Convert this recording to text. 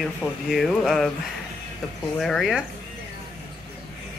Beautiful view of the pool area.